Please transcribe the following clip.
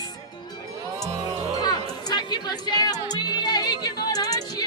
Só que você é ruim e é ignorante.